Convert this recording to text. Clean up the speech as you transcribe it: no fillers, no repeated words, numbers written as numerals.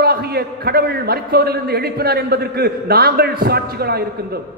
ஆகிய கடவுள் மரித்தோரிலிருந்து எழுப்பினார் என்பதற்கு நாங்கள் சாட்சிகளாக இருக்கின்றோம்.